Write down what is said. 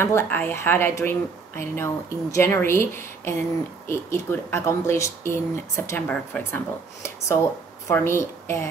I had a dream, I don't know, in January, and it could accomplish in September, for example. So for me,